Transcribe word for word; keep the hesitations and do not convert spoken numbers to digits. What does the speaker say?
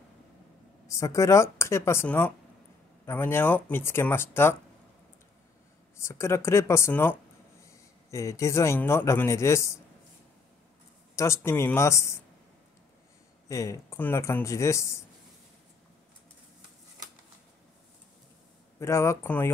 桜クレパスのラムネを見つけました。桜クレパスの、えー、デザインのラムネです。出してみます。えー、こんな感じです。裏はこのよう。